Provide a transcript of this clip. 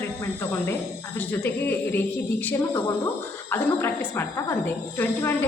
Treatment ತೊಗೊಂಡೆ. ಅದ್ರ ಜೊತೆಗೆ ರೇಖಿ ದೀಕ್ಷೆನೂ ತೊಗೊಂಡು ಅದನ್ನು ಪ್ರಾಕ್ಟೀಸ್ ಮಾಡ್ತಾ ಬಂದೆ. 21.